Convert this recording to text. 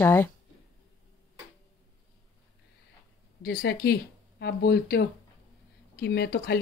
चाय। जैसा कि आप बोलते हो कि मैं तो खाली।